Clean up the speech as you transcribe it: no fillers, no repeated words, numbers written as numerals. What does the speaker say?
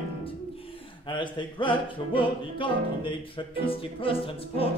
As they gradually got on, they trapeze pressed and sport.